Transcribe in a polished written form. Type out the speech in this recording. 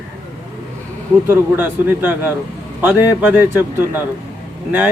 కూతురు కూడా సునీత గారు పదే పదే చెప్తున్నారు. న్యాయ.